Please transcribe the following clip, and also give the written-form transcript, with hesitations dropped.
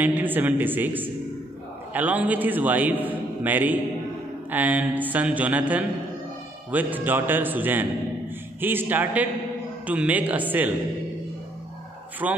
1976, along with his wife Mary and son Jonathan with daughter Suzanne, he started to make a shell from.